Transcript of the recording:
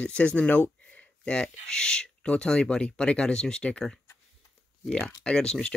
It says in the note that, shh, don't tell anybody, but I got his new sticker. Yeah, I got his new sticker.